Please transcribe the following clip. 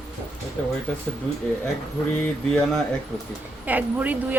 এটা ওয়েট আছে 1 ভরি 2 আনা 1 রতি। 1 ভরি 2।